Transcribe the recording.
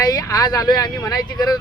आज आलोय आम्ही म्हणायची गरज.